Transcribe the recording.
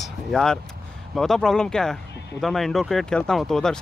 यार मैं बताऊँ प्रॉब्लम क्या है, उधर मैं इंडोर क्रिकेट खेलता हूँ तो उधर।